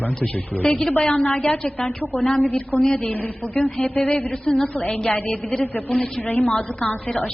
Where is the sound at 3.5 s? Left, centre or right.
Left.